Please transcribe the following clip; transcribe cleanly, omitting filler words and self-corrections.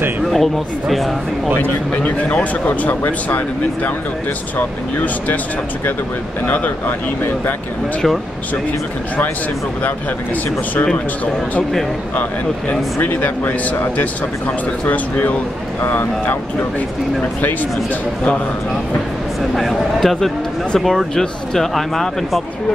Almost, yeah. And you can also go to our website and then download Desktop and use Desktop together with another email backend. Sure. So people can try Zimbra without having a Zimbra server installed. Okay. And really that way, Desktop becomes the first real Outlook replacement. Got it. Does it support just IMAP and POP3?